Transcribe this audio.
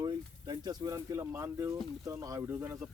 होईल. त्यांच्याच विनंतीला मान देऊन मित्रांनो, हा व्हिडिओ देण्याचा.